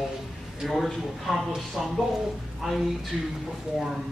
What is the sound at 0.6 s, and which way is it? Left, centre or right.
A man's voice, centre.